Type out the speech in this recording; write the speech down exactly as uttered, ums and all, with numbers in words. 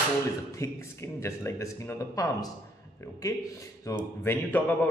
Sole is a thick skin, just like the skin of the palms. Okay, so when you talk about